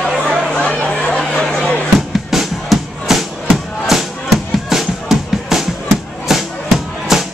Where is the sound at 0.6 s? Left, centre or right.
Left.